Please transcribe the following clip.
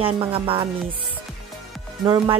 Yan mga mamis. Normal.